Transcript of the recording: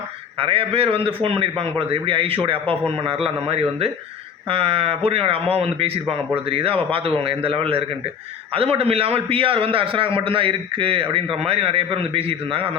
நிறைய பேர் வந்து ஃபோன் பண்ணியிருப்பாங்க போல தெரியுது. எப்படி ஐஷோடைய அப்பா ஃபோன் பண்ணார்ல, அந்த மாதிரி வந்து பூர்ணிமாவோட அம்மாவும் வந்து பேசியிருப்பாங்க போல தெரியுது. அவள் பார்த்துக்கோங்க எந்த லெவலில் இருக்குன்ட்டு. அது மட்டும் இல்லாமல் பிஆர் வந்து அர்ச்சனாவுக்கு மட்டும்தான் இருக்குது அப்படின்ற மாதிரி நிறைய பேர் வந்து பேசிகிட்டு இருந்தாங்க. அந்த